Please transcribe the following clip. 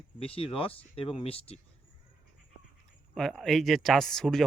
বেশি রস এবং মিষ্টি। এই যে চাষ সূর্য।